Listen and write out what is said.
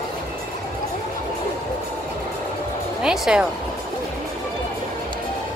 Nice.